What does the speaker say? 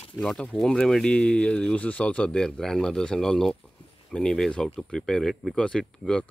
A lot of home remedy uses also there. Grandmothers and all know many ways how to prepare it, because it